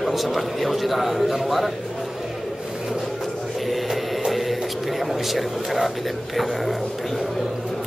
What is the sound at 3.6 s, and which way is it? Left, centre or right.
Music, centre.